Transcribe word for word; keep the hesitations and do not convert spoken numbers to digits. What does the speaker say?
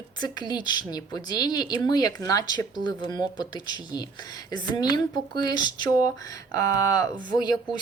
Циклічні події, і ми як наче пливемо по течії. Змін поки що а, в якусь.